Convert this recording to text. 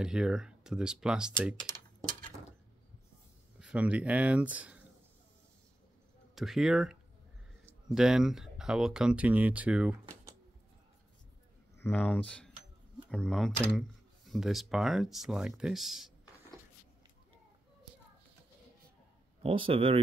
Here to this plastic from the end to here. Then I will continue to mount or mounting these parts like this. Also very